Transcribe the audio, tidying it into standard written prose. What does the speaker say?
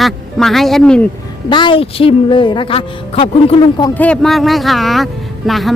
มาให้แอดมินได้ชิมเลยนะคะ ขอบคุณคุณลุงพงเทพมากนะคะนะคะ